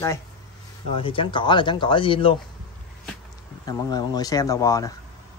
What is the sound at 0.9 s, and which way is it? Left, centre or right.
Speech, centre.